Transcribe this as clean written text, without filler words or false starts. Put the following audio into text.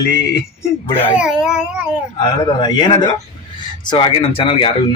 ಬಿಡು, ಆಯ್ತು. ಅಳಬೇಡ. ಏನದು? ಸೊ ಹಾಗೆ ನಮ್ಮ ಚಾನಲ್ಗೆ ಯಾರು.